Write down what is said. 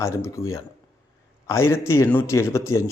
ആരംഭിക്കുകയാണ്. 1875.